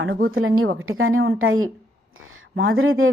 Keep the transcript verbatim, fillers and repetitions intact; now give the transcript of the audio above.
అనుభూతులన్నీ ఒకటిగానే ఉంటాయి. మాధురీదేవి.